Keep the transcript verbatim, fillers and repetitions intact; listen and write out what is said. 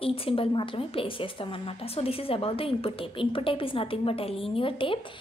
Each symbol మాత్రమే place చేస్తాం అనమాట. So this is about the input tape. Input tape is nothing but a linear tape.